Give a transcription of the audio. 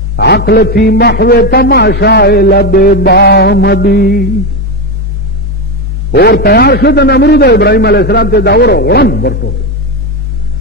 عقل تھی محو تماشائے لب بام دی۔ اور تیار شو د نمرود، ابراهیم علیه السلام ته دا اور غړم ورټوپ.